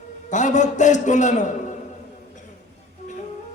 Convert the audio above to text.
काय बघतायस तोंडानं?